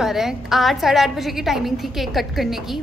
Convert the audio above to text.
आ रहे हैं। 8 साढ़े 8 बजे की टाइमिंग थी केक कट करने की।